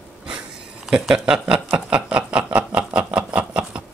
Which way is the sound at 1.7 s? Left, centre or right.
Right.